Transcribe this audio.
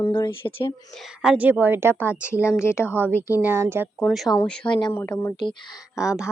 সুন্দর এসেছে। আর যে ভয়টা পাচ্ছিলাম যে এটা হবে কি না, যাক কোনো সমস্যা হয় না, মোটামুটি।